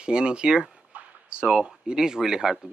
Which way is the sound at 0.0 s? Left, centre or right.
Centre.